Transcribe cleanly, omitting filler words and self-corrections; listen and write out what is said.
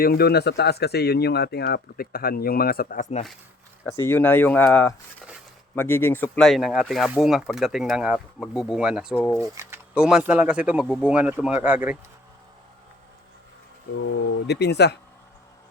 Yung doon na sa taas kasi yun yung ating protektahan, yung mga sa taas na. Kasi yun na yung magiging supply ng ating bunga pagdating ng magbubunga na. So 2 months na lang kasi ito, magbubunga na ito mga kaagri. So dipinsa.